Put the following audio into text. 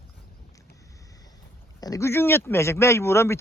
Yani gücün yetmeyecek. Mecburen bir.